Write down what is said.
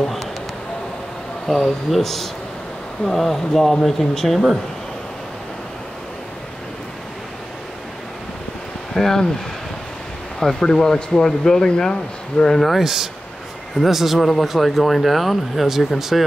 Of this lawmaking chamber. And I've pretty well explored the building now. It's very nice. And this is what it looks like going down. As you can see,